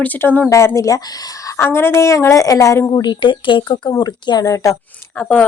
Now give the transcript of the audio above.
പിടിച്ചിട്ടൊന്നും ഉണ്ടായിരുന്നില്ല. അങ്ങനെ ദേ ഞങ്ങൾ എല്ലാവരും കൂടിയിട്ട് കേക്കൊക്കെ മുറിക്കുകയാണ് കേട്ടോ. അപ്പോൾ.